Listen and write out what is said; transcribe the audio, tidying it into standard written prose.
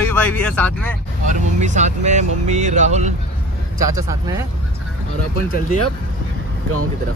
भाई भी है साथ में और मम्मी साथ में, मम्मी राहुल चाचा साथ में है। और अपन चल दिए अब गांव की तरफ।